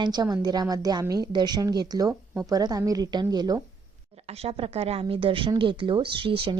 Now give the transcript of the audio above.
यांच्या मंदिरामध्ये आम्ही दर्शन घेतलो. मग परत आम्ही रिटर्न गेलो. तर अशा प्रकारे आम्ही दर्शन घेतलो श्री शनी.